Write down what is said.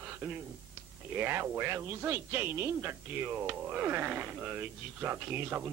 いや、俺は嘘言っちゃいねえんだってよ。実は金策。